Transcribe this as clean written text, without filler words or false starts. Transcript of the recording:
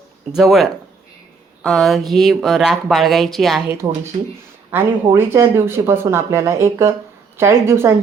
जवळ ही राख बाळगायची आहे थोडीशी. आणि होळीच्या दिवशीपासून आपल्याला एक 40 दिवसांची.